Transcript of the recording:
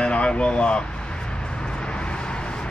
And I will.